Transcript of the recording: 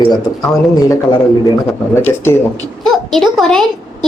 കത്തും. അവന് നീല കളർ LED ആണ് കത്തുന്നത്. നമ്മൾ ടെസ്റ്റ് ചെയ്ത് നോക്കി. ഇത് കുറെ.